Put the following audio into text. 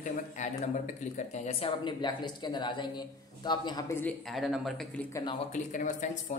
के बाद add number पे क्लिक करते हैं। जैसे आप अपने ब्लैक लिस्ट के अंदर आ जाएंगे तो आप यहाँ पे easily add number पे क्लिक करना होगा। क्लिक करने के बाद फ्रेंड्स फोन।